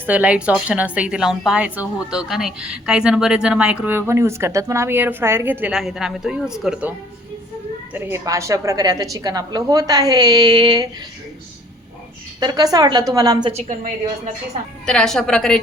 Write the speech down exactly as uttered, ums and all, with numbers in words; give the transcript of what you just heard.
लाईटचं ऑप्शन असतं, इथे लावून पाहायचं होतं का नाही. काही जण, बरेच जण मायक्रोवेव्ह पण यूज करतात, पण आम्ही एअर फ्रायर घेतलेला आहे, तर आम्ही तो यूज करतो. तर हे पहा, अशा प्रकारे आता चिकन आपलं होत आहे. तर कसा वाटला तुम्हाला आमचा चिकनमय दिवस, नक्की सांग. तर अशा प्रकारे.